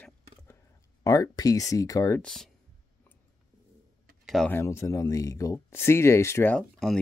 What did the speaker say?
Art PC cards. Kyle Hamilton on the gold. CJ Stroud on the